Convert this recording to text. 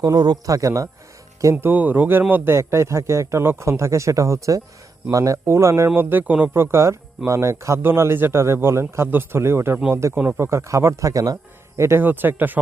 কোনো রোগ থাকে না, কিন্তু রোগের মধ্যে একটাই থাকে, একটা লক্ষণ থাকে, সেটা হচ্ছে মানে উলানের মধ্যে কোনো প্রকার মানে খাদ্যনালী যেটারে বলেন খাদ্যস্থলী, ওটার মধ্যে কোনো প্রকার খাবার থাকে না। এটাই হচ্ছে একটা।